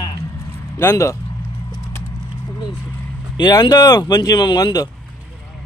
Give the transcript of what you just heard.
जान दो, ये आन दो बंची मामू, आन दो।